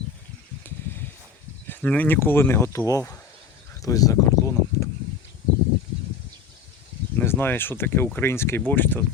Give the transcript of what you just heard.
Ніколи не готував, хтось за кордоном там не знає, що таке український борщ, то.